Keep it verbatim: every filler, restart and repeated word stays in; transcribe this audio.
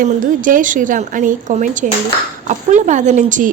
ముందు జై శ్రీరామ్ అని కామెంట్ చేయండి. అప్పుల బాధ నుంచి.